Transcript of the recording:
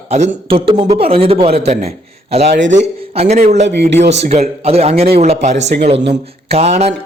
അത് തൊട്ട് മുമ്പ് പറഞ്ഞതുപോലെ തന്നെ, അതായത് അങ്ങനെയുള്ള വീഡിയോസുകൾ, അത് അങ്ങനെയുള്ള പരസ്യങ്ങളൊന്നും കാണാൻ